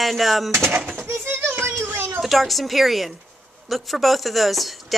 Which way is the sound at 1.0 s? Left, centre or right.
Right.